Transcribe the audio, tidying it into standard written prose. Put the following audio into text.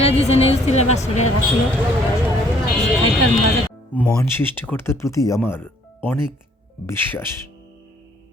দিয়েছেন এই উচিলে 500 টাকা থাকলো। খাইতাম বাজার। মহান সৃষ্টিকর্তার প্রতি আমার অনেক বিশ্বাস।